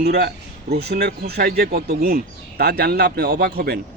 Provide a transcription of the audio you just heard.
বন্ধুরা, রসুনের খোসায় যে কত গুণ তা জানলে আপনি অবাক হবেন।